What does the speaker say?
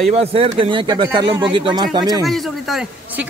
Iba a ser, tenía que aplastarle un poquito más también. Suscriptores. Sí.